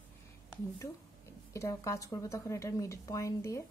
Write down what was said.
Into, এটা কাজ করবে তখন এটার মিড পয়েন্ট দিয়ে।